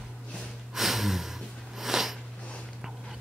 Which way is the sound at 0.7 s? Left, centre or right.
Centre.